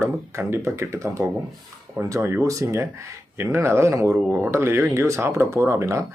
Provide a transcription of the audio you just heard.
உடம்பு கண்டிப்பாக கெட்டு தான் போகும். கொஞ்சம் யோசிங்க. என்னென்ன, அதாவது நம்ம ஒரு ஹோட்டல்லையோ எங்கேயோ சாப்பிட போகிறோம் அப்படின்னா.